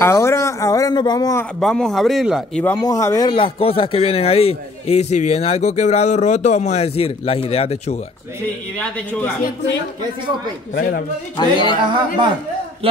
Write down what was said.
Ahora nos vamos a abrirla y vamos a ver las cosas que vienen ahí. Y si viene algo quebrado, roto, vamos a decir las ideas de Sugar. Sí, ideas de Sugar. ¿Qué? Tráela. Ajá, va.